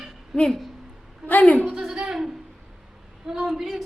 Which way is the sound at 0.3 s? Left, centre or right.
Centre.